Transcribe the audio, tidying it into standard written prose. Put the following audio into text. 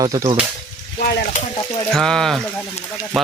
होतं थोडं. वाळ्याला फांटा तोडायला. हा. झालं म्हणा बघा.